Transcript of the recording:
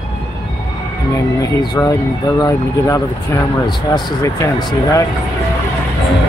And then he's riding, they're riding to get out of the camera as fast as they can. See that?